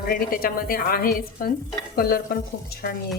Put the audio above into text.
Already त्याच्यामध्ये आहेच, पण कलर पण खूप छान येईल.